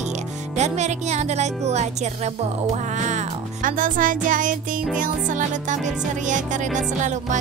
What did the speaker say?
Dan mereknya adalah Gua Cirebon. Wow, pantas saja Ayu Ting Ting selalu tampil ceria karena selalu